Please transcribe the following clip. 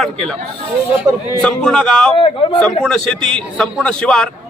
केलं. संपूर्ण गाव, संपूर्ण शेती, संपूर्ण शिवार.